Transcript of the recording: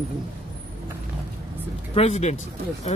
President.